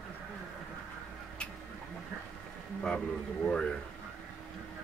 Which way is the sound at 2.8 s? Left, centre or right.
Left.